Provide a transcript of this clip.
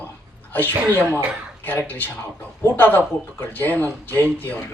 அஸ்வினி அம்மா கேரக்டரேஷன் ஆகட்டும், பூட்டாதா பூட்டுக்கள் ஜெயந்தி அவர்கள்.